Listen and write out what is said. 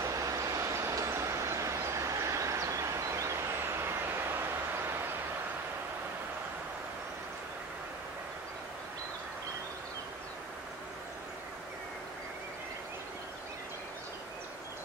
(no speech)